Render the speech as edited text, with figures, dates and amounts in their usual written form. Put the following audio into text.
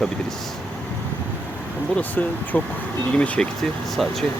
Bakabiliriz. Burası çok ilgimi çekti. Sadece.